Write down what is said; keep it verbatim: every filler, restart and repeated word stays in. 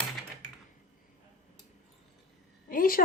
İnşallah.